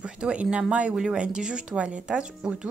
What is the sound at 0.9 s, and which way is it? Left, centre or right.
A woman's voice, centre.